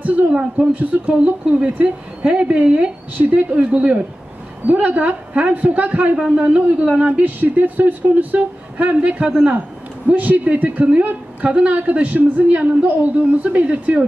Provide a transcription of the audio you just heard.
Rahatsız olan komşusu kolluk kuvveti HB'ye şiddet uyguluyor. Burada hem sokak hayvanlarına uygulanan bir şiddet söz konusu hem de kadına. Bu şiddeti kınıyor, kadın arkadaşımızın yanında olduğumuzu belirtiyoruz.